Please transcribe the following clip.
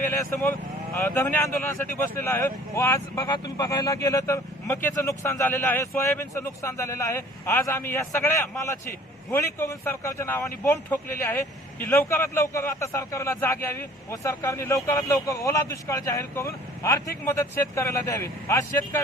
कार्यालयासमोर धरणे आंदोलनासाठी बसलेला आहे व आज बघा, तुम्ही बघायला गेलं तर मकेचं नुकसान झालेलं आहे, सोयाबीनचं नुकसान झालेलं आहे. आज आम्ही या सगळ्या मालाची होळी करून सरकारच्या नावाने बोंब ठोकलेली आहे की लवकरात लवकर आता सरकारला जाग यावी व सरकारने लवकरात लवकर ओला दुष्काळ जाहीर करून आर्थिक मदत शेतकऱ्याला द्यावी. आज शेतकऱ्या.